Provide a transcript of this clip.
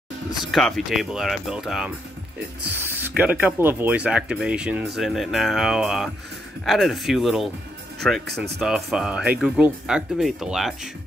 This is a coffee table that I built. It's got a couple of voice activations in it now. Added a few little tricks and stuff. Hey Google, activate the latch.